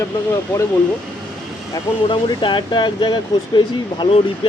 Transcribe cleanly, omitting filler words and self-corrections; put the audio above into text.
আপনাকে পরে বলবো। এখন মোটামুটি টায়ারটা এক জায়গায় খোঁজ পেয়েছি, ভালো রিপেয়ার।